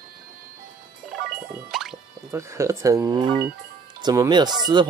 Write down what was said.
这合成怎么没有丝？